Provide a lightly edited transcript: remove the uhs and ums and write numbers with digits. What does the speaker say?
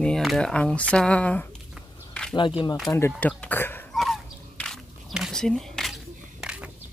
Ini ada angsa lagi makan dedek. Kenapa sih ini?